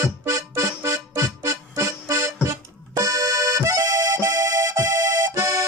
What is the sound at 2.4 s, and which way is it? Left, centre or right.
Accordion, right.